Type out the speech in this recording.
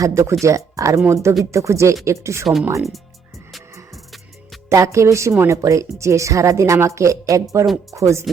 খাদ্য খুঁজে, আর মধ্যবিত্ত খুঁজে একটু সম্মান। তাকে বেশি মনে পড়ে যে সারাদিন আমাকে একবারও খোঁজ।